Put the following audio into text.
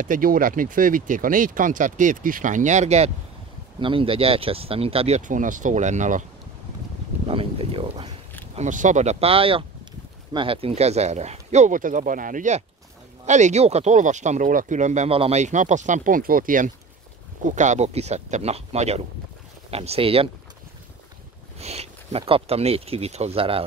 Egy órát, míg fölvitték a négy kancát, két kislány nyergelt. Na mindegy, elcsesztem, inkább jött volna a Stolennel a... Na mindegy, jó van. Na most szabad a pálya, mehetünk ezerre. Jó volt ez a banán, ugye? Elég jókat olvastam róla különben valamelyik nap, aztán pont volt ilyen kukából kiszedtem. Na, magyarul. Nem szégyen. Meg kaptam 4 kivit hozzá rá.